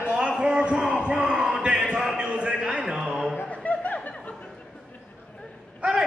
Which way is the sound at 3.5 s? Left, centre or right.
Left.